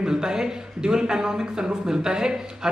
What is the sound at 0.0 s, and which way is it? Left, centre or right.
Speech, right.